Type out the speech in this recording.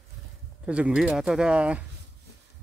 Thơ rừng vi, thơ.